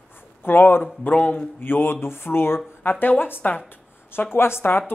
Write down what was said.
Cloro, bromo, iodo, flúor, até o astato. Só que o astato